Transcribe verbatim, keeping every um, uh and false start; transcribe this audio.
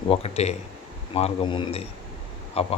ఒకటే మార్గముంది. అప.